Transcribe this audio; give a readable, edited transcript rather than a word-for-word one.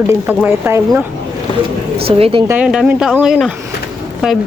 Din pag may time, no? So waiting tayo. Ang daming tao ngayon ah. 5.